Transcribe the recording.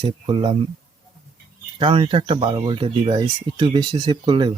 Save করলাম, কারণ এটা একটা 12 ভোল্টের ডিভাইস, একটু বেশি সেভ করলেই।